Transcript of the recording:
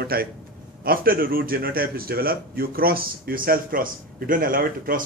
After the root genotype is developed, you cross, you self-cross. You don't allow it to cross.